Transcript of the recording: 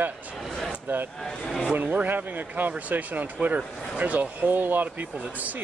That when we're having a conversation on Twitter, there's a whole lot of people that see